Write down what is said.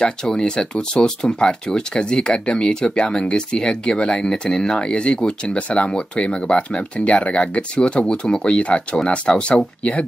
ቸውን የሰጡት ሶስቱም ፓርቲዎች ከዚህ ቀደም የኢትዮጵያ መንግስት የሕግ የበላይነትንና የዜጎችን በሰላም ወጥቶ የመግባት መብት እንዲያረጋግጥ ሲወተውቱ መቆየታቸውን አስታውሰው የሕግ